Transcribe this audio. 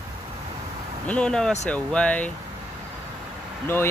I know now I say why no.